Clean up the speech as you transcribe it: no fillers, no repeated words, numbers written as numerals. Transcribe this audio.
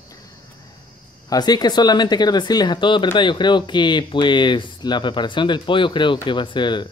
Así que solamente quiero decirles a todos, ¿verdad? Yo creo que pues la preparación del pollo creo que va a ser